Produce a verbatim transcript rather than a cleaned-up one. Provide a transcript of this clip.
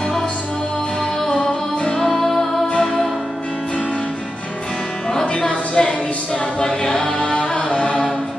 Ό,τι μαζεύεις τα παλιά.